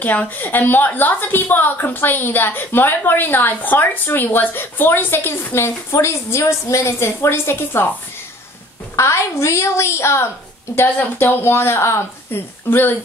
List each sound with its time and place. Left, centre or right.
0.0 s a woman's voice: left
8.9 s a woman's voice: left
12.6 s speech: left